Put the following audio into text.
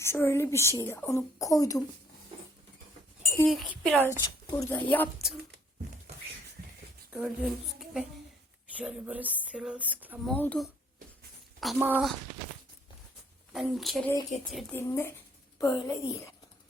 Şöyle bir şeyle onu koydum. İlk birazcık burada yaptım. Gördüğünüz gibi şöyle burası sırılsıklam oldu. Ama ben içeriye getirdiğimde böyle değil.